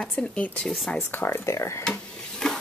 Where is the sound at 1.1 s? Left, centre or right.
Left.